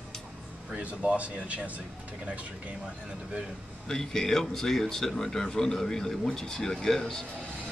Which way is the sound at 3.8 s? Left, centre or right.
Centre.